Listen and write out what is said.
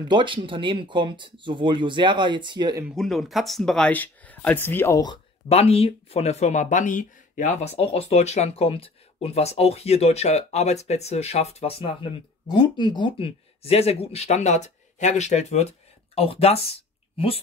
Deutschen Unternehmen kommt, sowohl Josera jetzt hier im Hunde- und Katzenbereich, als wie auch Bunny von der Firma Bunny, ja, was auch aus Deutschland kommt und was auch hier deutsche Arbeitsplätze schafft, was nach einem guten, guten, sehr, sehr guten Standard hergestellt wird. Auch das muss